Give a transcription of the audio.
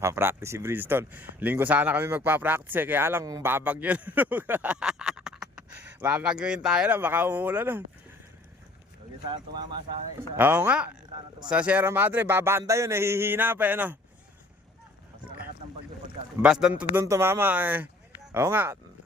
Pa-practice si Bridgestone. Linggo sana kami magpa-practice eh, kaya lang babagyo na. Babagyoin tayo na, baka umuulan na. Huwag sana tumama sa akin. Oo nga. Sa Sierra Madre, babanda yun, eh, hihina pa eh, no. Basta lahat ng bagyo pagka Basta doon tumama eh. Oo nga.